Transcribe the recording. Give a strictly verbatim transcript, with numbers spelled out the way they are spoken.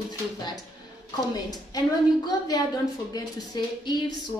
Through that comment. And when you go there, don't forget to say Eve's.